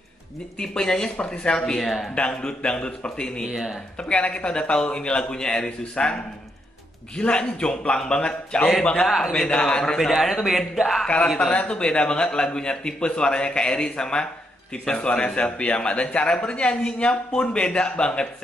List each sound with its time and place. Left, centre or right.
0.6 s a man's voice: centre
1.8 s a man's voice: centre
2.0 s a man's voice: centre
3.4 s speech: centre
4.0 s a man's voice: left
7.2 s a man's voice: centre
9.9 s a man's voice: centre
11.3 s a man's voice: centre